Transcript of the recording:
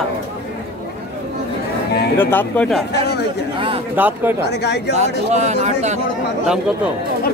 এটা দাঁত কয়টা? দাঁত কয়টা? দাম কত?